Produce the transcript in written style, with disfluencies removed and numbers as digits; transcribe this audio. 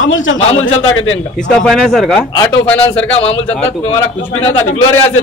मामूल चलता कहते हैं इनका। किसका फाइनेंसर का? ऑटो फाइनेंसर का मामूल चलता, तुम्हारा कुछ भी ना था, निकलो रे यहाँ से।